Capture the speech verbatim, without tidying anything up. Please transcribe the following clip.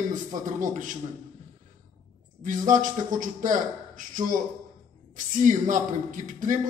Підприємництва Тернопільщини. Відзначити хочу те, що всі напрямки підтримують.